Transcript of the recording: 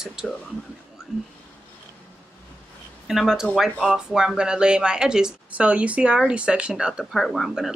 Took two of them, I meant one. And I'm about to wipe off where I'm gonna lay my edges. So you see I already sectioned out the part where I'm gonna